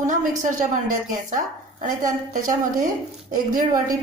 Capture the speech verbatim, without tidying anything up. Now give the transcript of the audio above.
पुन्हा मिक्सरच्या भांड्यात घ्यायचा आणि त्या त्याच्यामध्ये एक दीड वाटी.